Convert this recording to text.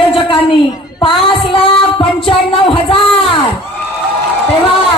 आयोजकांनी 5,95,000. तेव्हा.